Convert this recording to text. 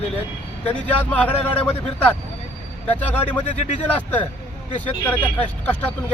आहेत. त्यांनी जे आज महागड्या गाड्यामध्ये फिरतात, त्याच्या गाडीमध्ये जे डिझेल असतं ते शेतकऱ्याच्या कष्टातून.